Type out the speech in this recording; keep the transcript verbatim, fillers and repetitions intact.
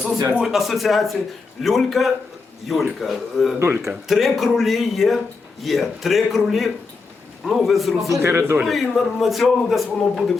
Асоціація. Люлька, Юлька. Е, Дулька. Три крулі є, є. Три крулі. Ну, ви зрозуміли. Чотири долі. Ну і на, на цьому десь воно буде.